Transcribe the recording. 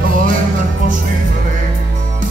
Todo esto es posible.